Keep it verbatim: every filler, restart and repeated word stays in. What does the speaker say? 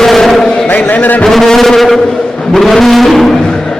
Line line.